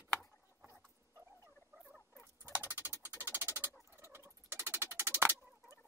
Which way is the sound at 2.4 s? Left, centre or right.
Right.